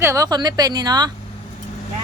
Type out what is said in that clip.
เกิดว่าคนไม่เป็นนี่เนาะ